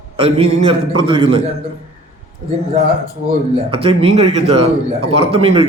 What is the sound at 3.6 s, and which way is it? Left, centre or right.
A man's voice, centre.